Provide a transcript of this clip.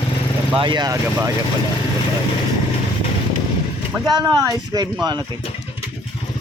Gabaya, Gabaya pala. Gabaya. Magkano ang ice cream mo, ano, te?